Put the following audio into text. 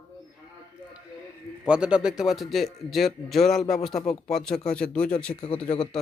পদের নাম দেখতে পাচ্ছেন যে জোনাল ব্যবস্থাপক, পদ সংখ্যা হচ্ছে 2 জন, শিক্ষাগত যোগ্যতা।